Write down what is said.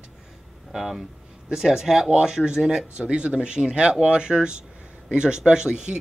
This has hat washers in it, so these are the machine hat washers. These are specially heat